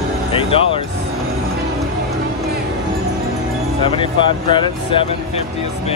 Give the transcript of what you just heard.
$8. 75 credits, $7.50 a spin.